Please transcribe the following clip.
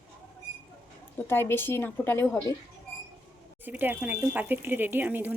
তো তাই বেশি না ফোটালেও হবে। রেসিপিটা এখন একদম পারফেক্টলি রেডি। আমি।